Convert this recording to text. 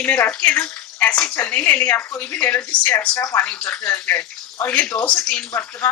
में रख के ना ऐसी छलनी ले ली, आप कोई भी ले लो जिससे एक्स्ट्रा पानी उतर जाए। और ये 2 से 3 मरतबा।